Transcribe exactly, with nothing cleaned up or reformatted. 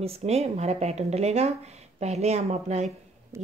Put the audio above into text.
इसमें हमारा पैटर्न डलेगा। पहले हम अपना एक।